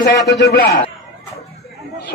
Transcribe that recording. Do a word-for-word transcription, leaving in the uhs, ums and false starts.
Saya tujuh belas.